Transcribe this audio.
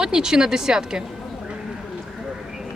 Сотні чи на десятки?